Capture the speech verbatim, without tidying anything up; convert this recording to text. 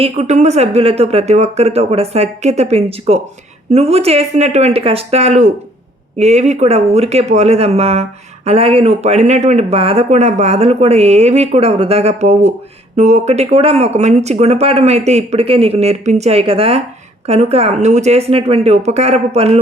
నీ కుటుంబ సభ్యులతో ప్రతి ఒక్కరితో కూడా సఖ్యత పెంచుకో. నువ్వు చేసినటువంటి కష్టాలు ఏవి కూడా ఊరికే పోలేదమ్మా. అలాగే నువ్వు పడినటువంటి బాధ కూడా బాధలు కూడా ఏవి కూడా వృధాగా పోవు. నువ్వు ఒక్కటి కూడా ఒక మంచి గుణపాఠం అయితే ఇప్పటికే నీకు నేర్పించాయి కదా. కనుక నువ్వు చేసినటువంటి ఉపకారపు పనులు.